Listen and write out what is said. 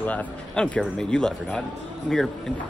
Laugh. I don't care if it made you laugh or not. I'm here to